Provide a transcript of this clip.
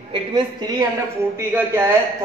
It means 340 का क्या है?